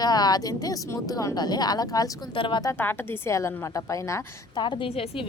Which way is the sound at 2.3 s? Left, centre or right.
Left.